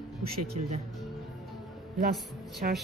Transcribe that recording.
Bu şekilde. Biraz çarşı.